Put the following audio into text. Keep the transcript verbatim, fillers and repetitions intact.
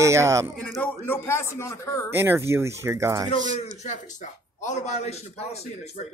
A um, In a no, no passing on a curve. interview here, guys. To get over there to the traffic stop. All a violation of policy, and it's.